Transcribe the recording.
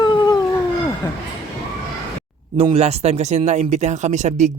Nung last time kasi naimbitahan kami sa Big